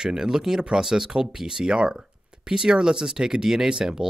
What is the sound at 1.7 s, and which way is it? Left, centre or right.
Speech, right.